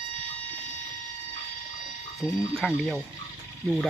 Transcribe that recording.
สุมข้างเดียวอยู่ได้